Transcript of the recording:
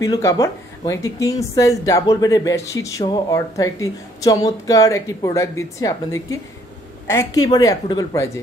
Pillow cover এবং একটি king size double বেডের বেডশিট সহ অর্থাৎ একটি চমৎকার একটি প্রোডাক্ট দিচ্ছে আপনাদেরকে একেবারে অ্যাফোর্ডেবল প্রাইজে।